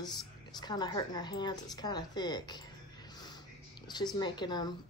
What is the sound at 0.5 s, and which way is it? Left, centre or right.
Speech, centre.